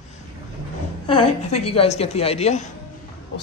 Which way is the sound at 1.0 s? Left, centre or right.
Centre.